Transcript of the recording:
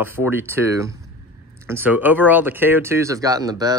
42. And so overall, the KO2s have gotten the best.